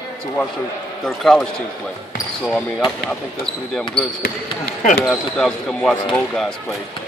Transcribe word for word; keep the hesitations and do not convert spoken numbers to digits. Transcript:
to watch their, their college team play. So, I mean, I, I think that's pretty damn good to have ten thousand come watch some old guys play.